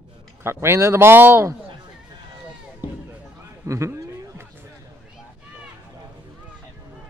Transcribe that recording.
Cockman to the ball.